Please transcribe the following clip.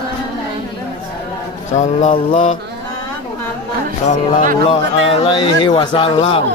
Sallallahu alaihi wasallam.